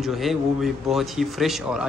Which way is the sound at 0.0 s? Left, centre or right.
Centre.